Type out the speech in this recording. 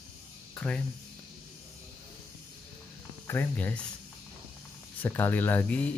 Keren. Keren guys. Sekali lagi